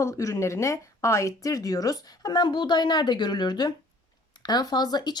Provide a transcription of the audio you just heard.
Ürünlerine aittir diyoruz. Hemen buğday nerede görülürdü? En fazla İç